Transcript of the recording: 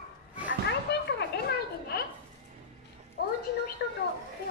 赤い線から出ないでね。お家の人と手